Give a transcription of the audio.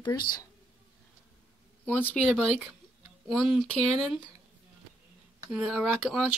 One speeder bike, one cannon, and a rocket launcher.